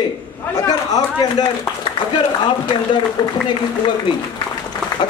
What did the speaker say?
अगर आपके अंदर उठने की कुव्वत नहीं।